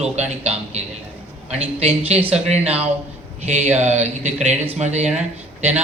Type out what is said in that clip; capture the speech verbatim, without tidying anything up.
लोकांनी काम केलेलं आहे आणि त्यांचे सगळे नाव हे अ, इथे क्रेडिट्समध्ये येणार त्यांना.